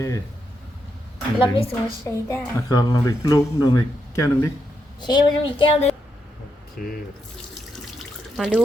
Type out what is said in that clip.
รอบนี้สมมติใช้ได้ อ่ะลองอีกลูกหนึ่งอีกแก้วหนึ่งดิ เคมันจะมีแก้วเลย โอเค มาดู